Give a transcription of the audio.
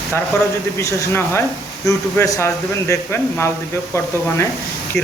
তারপরেও যদি বিশ্বাস না হয় ইউটিউবে সার্চ দেবেন, দেখবেন মালদ্বীপে বর্তমানে কী।